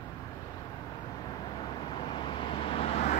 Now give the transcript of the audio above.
(no speech)